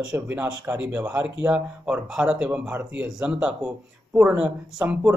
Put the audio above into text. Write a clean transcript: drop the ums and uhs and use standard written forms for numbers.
से विनाशकारी व्यवहार किया और भारत एवं भारतीय जनता को संपूर्ण।